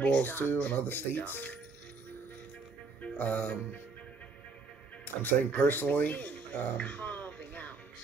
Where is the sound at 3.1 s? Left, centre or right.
Left.